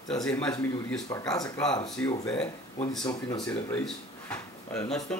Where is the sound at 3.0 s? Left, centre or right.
Centre.